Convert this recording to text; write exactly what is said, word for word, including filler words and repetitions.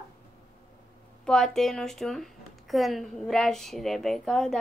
Poate, nu știu, când vrea și Rebecca.